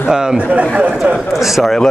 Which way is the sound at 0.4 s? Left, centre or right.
Right.